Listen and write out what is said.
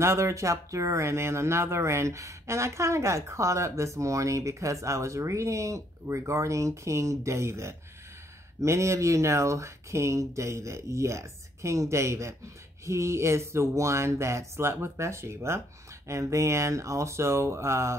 Another chapter and then another, and I kind of got caught up this morning because I was reading regarding King David. Many of you know King David. Yes, King David. He is the one that slept with Bathsheba, and then also